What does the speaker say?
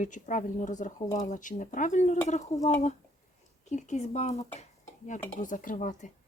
Чи правильно розрахувала, чи неправильно розрахувала кількість банок. Я люблю закривати.